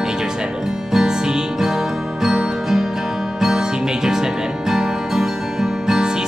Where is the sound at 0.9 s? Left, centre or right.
Centre.